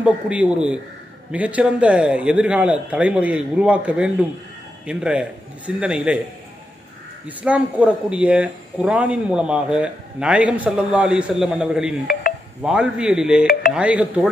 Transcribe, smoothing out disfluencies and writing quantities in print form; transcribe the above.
விரும்பக்கூடிய ஒரு மிகச்சிறந்த எதிர்கால தலைமுறையை உருவாக்க வேண்டும் என்ற சிந்தனையிலே இஸ்லாம் கூறக்கூடிய குர்ஆனின் மூலமாக நாயகம் ஸல்லல்லாஹு அலைஹி வஸல்லம் அவர்களின் வாழ்வியலிலே நாயக.